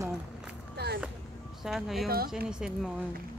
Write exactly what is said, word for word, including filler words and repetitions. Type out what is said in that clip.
Mo. Saan? Sa ano yung sinisid mo?